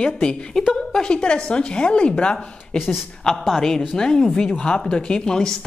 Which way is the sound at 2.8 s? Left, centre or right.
Centre.